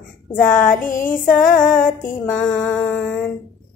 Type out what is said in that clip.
झाली सती महान.